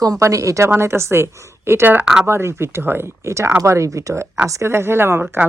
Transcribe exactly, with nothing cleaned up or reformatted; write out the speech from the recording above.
Company এটা বানাইতেছে, এটার আবার রিপিট হয়, এটা আবার রিপিট হয়। আজকে দেখাইলাম, আবার কাল।